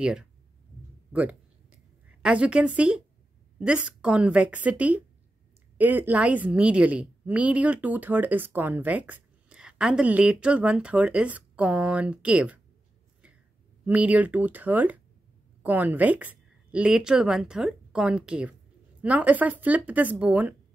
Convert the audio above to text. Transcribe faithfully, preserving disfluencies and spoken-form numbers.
Good. As you can see, this convexity it lies medially. Medial two-third is convex and the lateral one-third is concave. Medial two-third convex, lateral one-third concave. Now, if I flip this bone